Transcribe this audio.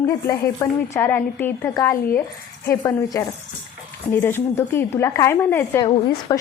घेतलं हे पण विचार आणि ती इथं का आली आहे हे पण विचार. नीरज म्हणतो की तुला काय म्हणायचं आहे ओवी, स्पष्ट.